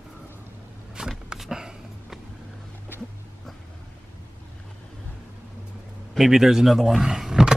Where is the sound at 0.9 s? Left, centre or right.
Centre.